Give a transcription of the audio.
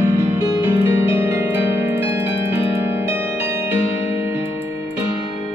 (no speech)